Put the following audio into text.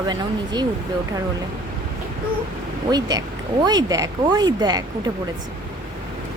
হবে না, ও নিজেই উঠবে ওঠার হলে। ওই দেখ, ওই দেখ, ওই দেখ, উঠে পড়েছে।